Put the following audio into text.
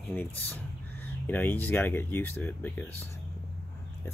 He needs, you know, you just gotta get used to it because it's